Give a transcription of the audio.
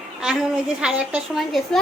এখন ওই যে 1:30টার সময় গেছিলাম।